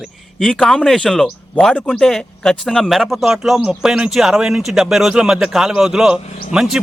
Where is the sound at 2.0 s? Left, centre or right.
Centre.